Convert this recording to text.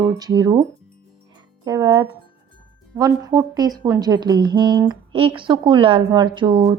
જીરું, ત્યારબાદ 1/4 ટીસ્પૂન જેટલી હિંગ, એક સૂકું લાલ મરચું.